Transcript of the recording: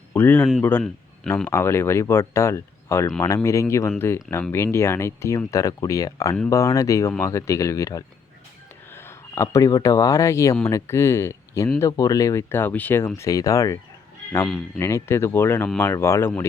உள்ளன்புடன் நம் அவளை வழிபட்டால் அவள் மனமிறங்கி வந்து நம் வேண்டிய அனைத்தையும் தரக்கூடிய அன்பான தெய்வமாக திகழ்கிறாள். அப்படிப்பட்ட வாராகி அம்மனுக்கு எந்த பொருளை வைத்து அபிஷேகம் செய்தால் நம் நினைத்தது போல நம்மால் வாழ முடியும்?